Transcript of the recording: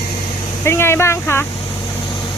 เป็นไงบ้างคะ?